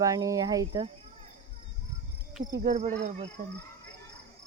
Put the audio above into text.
आणि आहे इथं किती गडबड गडबड चालली.